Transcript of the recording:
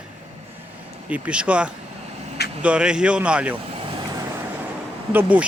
І пішла до регіоналів. До.